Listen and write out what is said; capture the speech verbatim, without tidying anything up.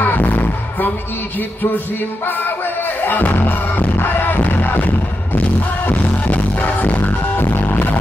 From Egypt to Zimbabwe.